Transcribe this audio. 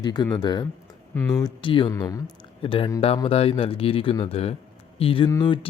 ഇരിക്കുന്നത് 101ഉം രണ്ടാമതായി നൽകിയിരിക്കുന്നത് 200.